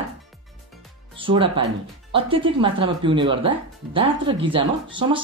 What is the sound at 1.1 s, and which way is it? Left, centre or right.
Music, centre.